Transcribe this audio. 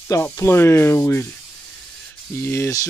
Stop playing with it. Yes.